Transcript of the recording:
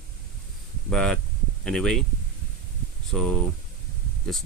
But anyway, so just